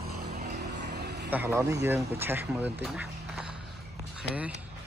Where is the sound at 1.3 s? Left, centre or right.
Centre.